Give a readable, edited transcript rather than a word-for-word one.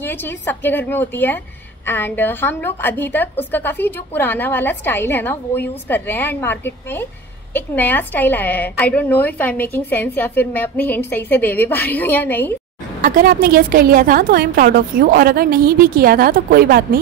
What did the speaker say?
ये चीज़ सबके घर में होती है एंड हम लोग अभी तक उसका काफ़ी जो पुराना वाला स्टाइल है ना वो यूज़ कर रहे हैं एंड मार्केट में एक नया स्टाइल आया है। I don't know if I am making sense या फिर मैं अपनी हिंट सही से दे भी पा रही हूँ या नहीं। अगर आपने गेस कर लिया था तो I am proud of you, और अगर नहीं भी किया था तो कोई बात नहीं।